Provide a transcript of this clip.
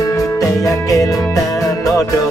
Kyytejä keltään.